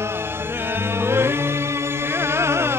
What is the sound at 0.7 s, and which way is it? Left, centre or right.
Singing, right.